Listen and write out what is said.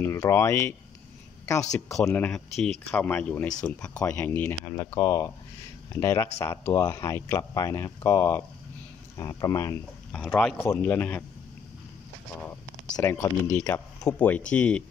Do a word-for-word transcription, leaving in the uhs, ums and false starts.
ร้อย เก้าสิบ คนแล้วนะครับ ที่เข้ามาอยู่ในศูนย์พักคอยแห่งนี้นะครับ แล้วก็ได้รักษาตัวหายกลับไปนะครับ ก็ ประมาณร้อยคนแล้วนะครับ ก็แสดงความยินดีกับผู้ป่วยที่